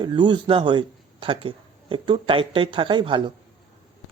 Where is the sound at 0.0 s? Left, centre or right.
Centre.